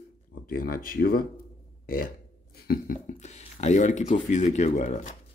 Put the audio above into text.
Alternativa E. Aí olha o que que eu fiz aqui agora.